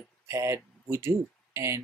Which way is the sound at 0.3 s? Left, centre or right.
Right.